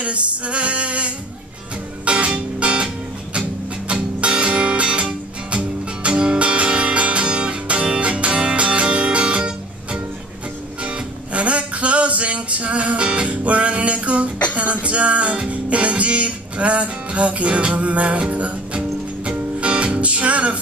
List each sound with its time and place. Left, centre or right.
0.0 s music: right